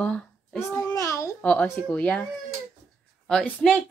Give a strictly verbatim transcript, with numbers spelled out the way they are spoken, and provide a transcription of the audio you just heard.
Oh, is- Oo, si kuya. Oh, snake.